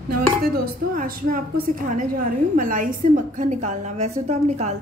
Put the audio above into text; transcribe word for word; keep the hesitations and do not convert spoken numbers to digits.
नमस्ते दोस्तों, आज मैं आपको सिखाने जा रही हूँ मलाई से मक्खन निकालना। वैसे तो आप निकालते।